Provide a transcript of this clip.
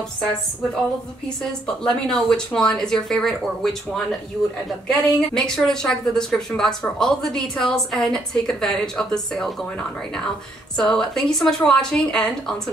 Obsessed with all of the pieces, but let me know which one is your favorite or which one you would end up getting. Make sure to check the description box for all of the details and take advantage of the sale going on right now. So thank you so much for watching, and on to